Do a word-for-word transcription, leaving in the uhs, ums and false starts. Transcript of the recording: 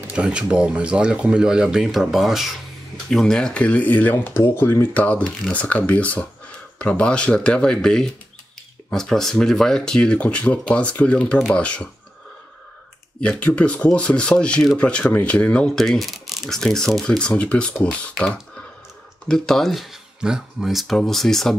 Giant Ball, mas olha como ele olha bem para baixo. E o NECA, ele, ele é um pouco limitado nessa cabeça, ó. Para baixo ele até vai bem, mas para cima ele vai aqui, ele continua quase que olhando para baixo, ó. E aqui o pescoço ele só gira praticamente, ele não tem extensão, flexão de pescoço, tá? Detalhe, né? Mas para vocês saberem.